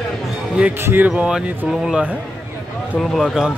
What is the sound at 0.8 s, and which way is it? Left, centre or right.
Speech, right.